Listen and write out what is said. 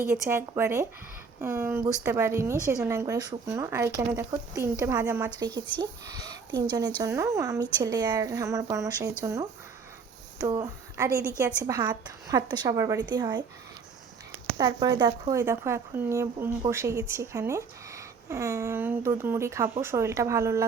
গেছে একবারে, বুঝতে পারিনি, সেজন্য একবারে শুকনো। আর এখানে দেখো তিনটে ভাজা মাছ রেখেছি তিনজনের জন্য, আমি, ছেলে আর আমার বরমশাইয়ের জন্য। তো আর এদিকে আছে ভাত, ভাত তো সবার বাড়িতেই হয়। তারপরে দেখো, এই দেখো এখন নিয়ে বসে গেছি এখানে, দুধ মুড়ি খাবো, শরীরটা ভালো।